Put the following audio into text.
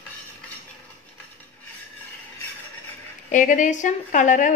ഏകദേശം കളറ്